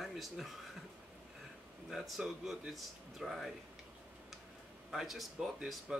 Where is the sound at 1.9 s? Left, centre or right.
Centre.